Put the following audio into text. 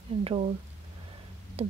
And roll the